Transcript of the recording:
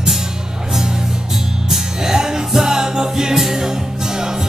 Any time of year.